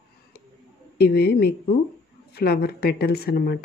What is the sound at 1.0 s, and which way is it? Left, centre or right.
Speech, left.